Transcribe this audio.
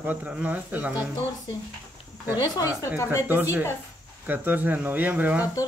Otra, no, esta es la misma. 14. Por eso ahí está el carnet de citas. 14 de noviembre, va.